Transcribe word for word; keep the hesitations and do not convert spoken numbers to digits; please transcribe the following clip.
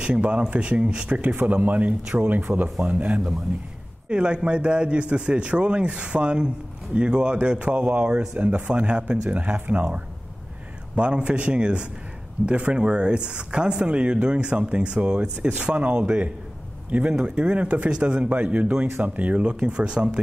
Fishing, bottom fishing, strictly for the money, trolling for the fun and the money. Like my dad used to say, trolling's fun. You go out there twelve hours and the fun happens in half an hour. Bottom fishing is different, where it's constantly you're doing something, so it's, it's fun all day. Even, the, even if the fish doesn't bite, you're doing something, you're looking for something.